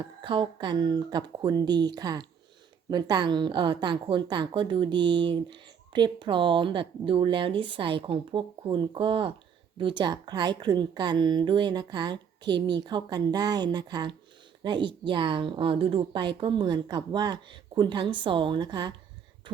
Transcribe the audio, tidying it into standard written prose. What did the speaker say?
เข้ากันกับคุณดีค่ะ เหมือนต่างคนต่างก็ดูดีเพียบพร้อมแบบดูแล้วนิสัยของพวกคุณก็ดูจะคล้ายคลึงกันด้วยนะคะ เคมีเข้ากันได้นะคะ และอีกอย่างดูๆไปก็เหมือนกับว่าคุณทั้งสองนะคะ